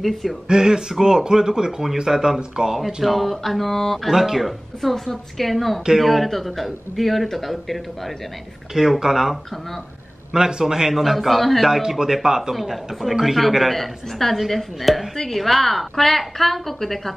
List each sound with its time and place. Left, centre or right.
0.0 s a woman's voice: centre
0.5 s a man's voice: centre
4.1 s a woman's voice: centre
10.3 s a man's voice: centre
12.0 s a man's voice: centre
12.5 s a woman's voice: centre